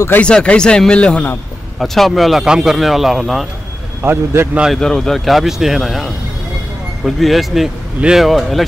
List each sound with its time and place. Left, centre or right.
0.2 s a man's voice: centre
1.8 s speech: centre
4.0 s a man's voice: right
4.7 s speech: centre